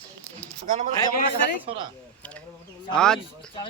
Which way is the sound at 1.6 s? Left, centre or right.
Centre.